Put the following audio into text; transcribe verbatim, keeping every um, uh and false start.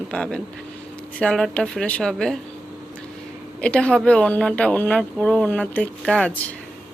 পাবেন। স্যালোয়ারটা ফ্রেশ হবে। এটা হবে ওড়নাটা, ওড়নার পুরো ওড়নাতে কাজ।